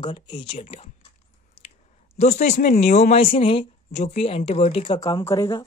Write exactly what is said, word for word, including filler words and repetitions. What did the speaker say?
Agent. दोस्तों इसमें neomycin है जो कि एंटीबायोटिक का काम करेगा।